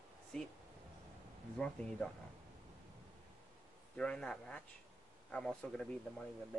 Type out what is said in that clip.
See, there's one thing you don't know. During that match, I'm also going to be in the Money in the